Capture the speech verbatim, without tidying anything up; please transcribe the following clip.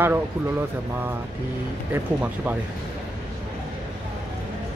တော့အခုလောလောဆယ်မှာဒီ airport မှာဖြစ်ပါတယ်။